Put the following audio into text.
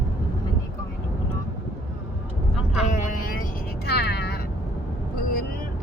อันนี้ก็ไม่รู้เนาะ ต้องถาม แต่ ถ้าพื้น